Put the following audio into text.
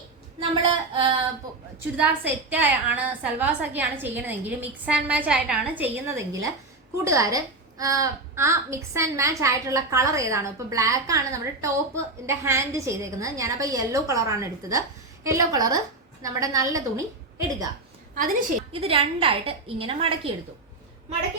നമ്മൾ ചുരിദാർ സെറ്റ് ആണ്, സൽവാസ് ഒക്കെയാണ് ചെയ്യണതെങ്കിൽ, mix and match ആയിട്ടാണ് ചെയ്യുന്നതെങ്കിൽ കൂട്ടുകാർ ആ mix and match ആയിട്ടുള്ള കളർ ഏതാണ്? ഇപ്പോൾ ബ്ലാക്ക് ആണ് നമ്മുടെ ടോപ്പിന്റെ ഹാൻഡ് ചെയ്തേക്കുന്നത്. ഞാനപ്പോൾ യെല്ലോ കളറാണ് എടുത്തത്. യെല്ലോ കളറ് നമ്മുടെ നല്ല തുണി എടുക്കുക. അതിനുശേഷം ഇത് രണ്ടായിട്ട് ഇങ്ങനെ മടക്കിയെടുത്തു. മടക്കി.